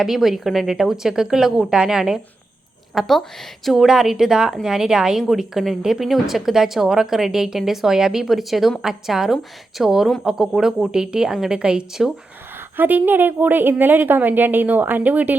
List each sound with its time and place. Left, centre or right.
0.0 s a woman's voice: centre
12.7 s a woman's voice: right